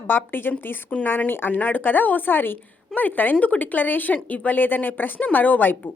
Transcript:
Baptism తీసుకున్నానని అన్నాడు కదా ఓసారి, మరి తనెందుకు డిక్లరేషన్ ఇవ్వలేదనే ప్రశ్న మరోవైపు.